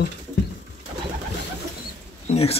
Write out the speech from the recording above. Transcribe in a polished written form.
Nie chcę.